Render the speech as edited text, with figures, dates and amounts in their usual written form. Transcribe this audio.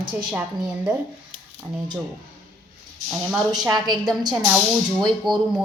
છે શાકની અંદર. અને જુઓ, અને મારું શાક એકદમ છે ને આવું જ હોય, કોરું.